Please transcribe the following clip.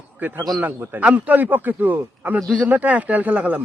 কে থাকুন নাকবো তাইলে। আমি তোরই পক্ষে তো, আমরা দুজন না টায়ার টায়ার খেলা খেলাম।